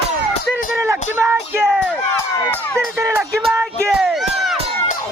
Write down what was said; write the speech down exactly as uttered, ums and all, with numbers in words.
Shri Shri Lakshmi ki, Shri Shri Lakshmi ki.